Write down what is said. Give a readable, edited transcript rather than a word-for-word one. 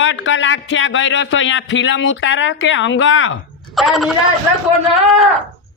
1.5 કલાક થયા ગયરો છો, અહીંયા ફિલ્મ ઉતારે કે હંગ? એ નિરાશ લખો ના.